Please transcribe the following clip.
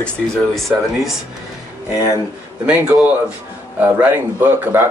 60s, early 70s. And the main goal of writing the book about